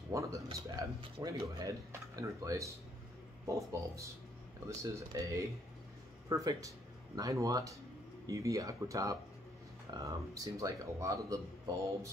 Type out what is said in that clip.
One of them is bad. We're gonna go ahead and replace both bulbs. Now this is a perfect 9 watt UV Aquatop. Seems like a lot of the bulbs